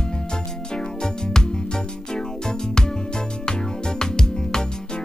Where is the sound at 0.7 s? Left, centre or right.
Centre.